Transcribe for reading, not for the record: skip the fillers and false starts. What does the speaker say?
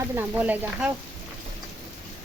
આજના બોલેગા હાવ.